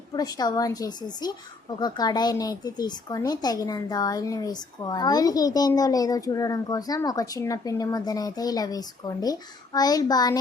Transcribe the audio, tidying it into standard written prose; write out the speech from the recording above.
ఇప్పుడు stove on చేసేసి ఒక కడాయిని అయితే తీసుకొని తగినంత ఆయిల్ని వేసుకోవాలి. ఆయిల్ హీట్ అయిందో లేదో చూడడం కోసం ఒక చిన్న పిండి ముద్దనైతే ఇలా వేసుకోండి. ఆయిల్ బాగానే.